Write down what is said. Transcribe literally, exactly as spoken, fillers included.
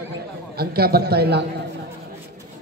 ಅಂಕ ಬರ್ತಾ ಇಲ್ಲ.